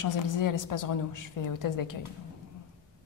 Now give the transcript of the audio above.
Champs-Élysées à l'espace Renault. Je fais hôtesse d'accueil.